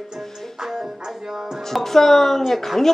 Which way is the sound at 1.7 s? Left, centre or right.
Centre.